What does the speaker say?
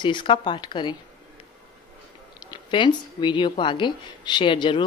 इसका पाठ करें। फ्रेंड्स, वीडियो को आगे शेयर जरूर।